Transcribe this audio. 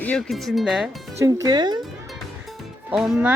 Yok içinde. Çünkü onlar.